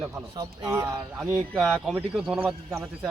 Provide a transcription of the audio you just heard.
ভালো। আর আমি কমিটিকেও ধন্যবাদ জানাতে চাই।